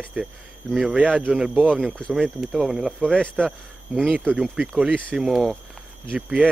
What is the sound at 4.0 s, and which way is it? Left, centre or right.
Cricket, right.